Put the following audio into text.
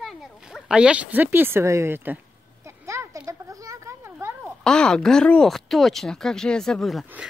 А я ж записываю это. Да, тогда покажи на камеру горох. А, горох, точно, как же я забыла.